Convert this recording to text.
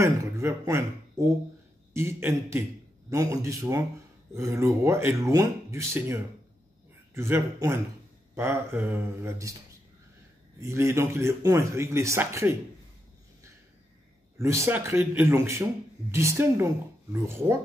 Oindre, du verbe oindre, O-I-N-T. Donc on dit souvent, le roi est loin du Seigneur. Du verbe oindre, pas la distance. Il est oint, c'est-à-dire qu'il est sacré. Le sacré et l'onction distinguent donc le roi.